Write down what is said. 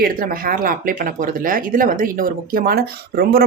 எடுத்து நம்ம ஹேரில் அப்ளை பண்ண போகிறதில்ல. இதில் வந்து இன்னொரு முக்கியமான ரொம்ப.